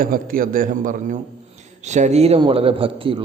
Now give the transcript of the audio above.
ഭക്തി അദ്ദേഹം പറഞ്ഞു. ശരീരം വളരെ ഭക്തിയുള്ള.